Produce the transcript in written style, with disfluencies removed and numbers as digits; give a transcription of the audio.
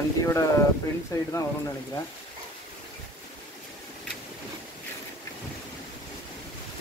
வண்டியோட front side தான் வரும்னு நினைக்கிறேன்.